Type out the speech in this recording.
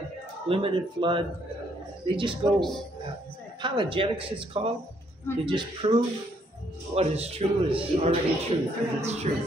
Limited flood. They just go, apologetics it's called. They just prove what is true is already true because it's true.